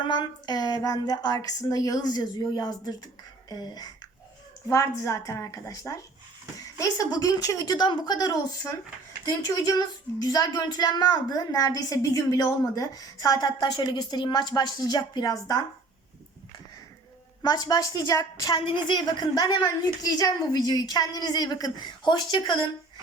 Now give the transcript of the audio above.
Formam ben de arkasında Yağız yazıyor. Yazdırdık. Vardı zaten arkadaşlar. Neyse, bugünkü videodan bu kadar olsun. Dünkü videomuz güzel görüntülenme aldı. Neredeyse bir gün bile olmadı. Saat hatta şöyle göstereyim. Maç başlayacak birazdan. Maç başlayacak. Kendinize iyi bakın. Ben hemen yükleyeceğim bu videoyu. Kendinize iyi bakın. Hoşça kalın.